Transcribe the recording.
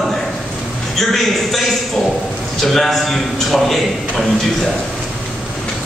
There. You're being faithful to Matthew 28 when you do that.